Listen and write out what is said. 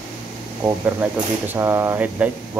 Cover na ito dito sa headlight.